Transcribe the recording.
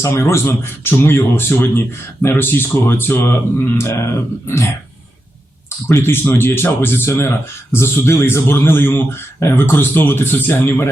Самий Ройзман, чому його сьогодні російського цього політичного діяча, опозиціонера засудили і заборонили йому використовувати соціальні мережі.